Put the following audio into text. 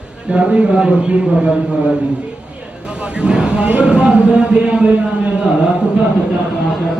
چڑھدی کلا بخشی بابا جی مہاراج جی۔ سنگت پاس بینتی امرے نام آدھارا، تٹھا سچا پاتشاہ۔